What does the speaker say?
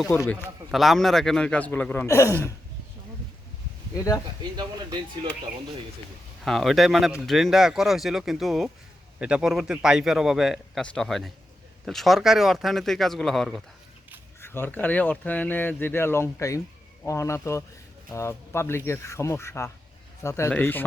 করবে, তাহলে আপনারা কেন এই কাজগুলো গ্রহণ করতেছেন? এটা ড্রেন ছিল একটা, বন্ধ হয়ে গেছে। হ্যাঁ, ওইটাই মানে ড্রেনটা করা হয়েছিল, কিন্তু এটা পরবর্তী পাইপের অভাবে কাজটা হয় নাই। তাহলে সরকারি অর্থায়নেতে এই কাজগুলো হওয়ার কথা। সরকারি অর্থায়নে যেটা লং টাইম অহনা তো পাবলিকের সমস্যা, যাতায়াতের এই।